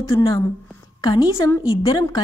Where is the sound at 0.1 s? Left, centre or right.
Centre.